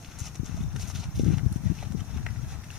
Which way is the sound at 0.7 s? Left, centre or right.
Centre.